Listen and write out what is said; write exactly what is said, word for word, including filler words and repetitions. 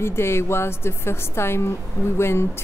Holiday was the first time we went.